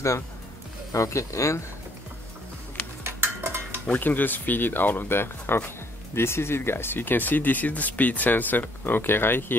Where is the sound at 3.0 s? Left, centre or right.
Right.